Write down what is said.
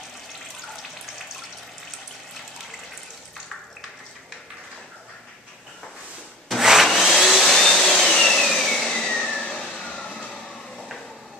(no speech)